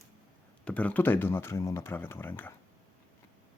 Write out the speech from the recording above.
Dopiero tutaj Donatro mu naprawia tą rękę.